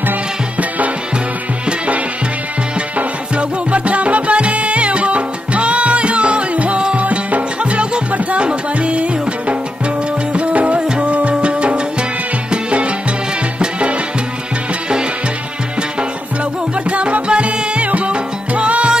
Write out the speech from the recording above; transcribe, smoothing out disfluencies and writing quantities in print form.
Qof lagu bartaa ma baniigo, hooy hooy hooy. Qof lagu bartaa ma baniigo, hooy hooy hooy. Qof lagu bartaa ma baniigo, hooy.